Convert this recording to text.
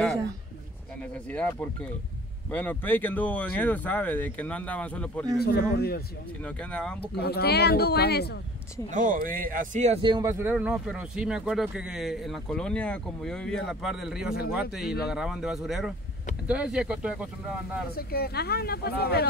La necesidad, porque, bueno, Pey que anduvo en eso sabe de que no andaban solo por diversión, sino que andaban buscando. ¿Usted anduvo en eso? Sí. No, así en un basurero no, pero sí me acuerdo que en la colonia, como yo vivía a la par del río Celguate y lo agarraban de basurero, entonces sí estoy acostumbrado a andar. Ajá, no, pues sí, pero...